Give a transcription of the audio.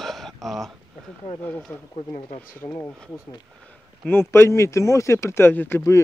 А какая разница, какой виноград? Все равно он вкусный. Ну пойми, ты можешь себе представить, если бы